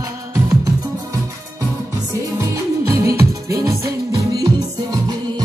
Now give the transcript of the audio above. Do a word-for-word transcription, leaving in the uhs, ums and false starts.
Sevdiğin gibi beni sen de mi sevdin?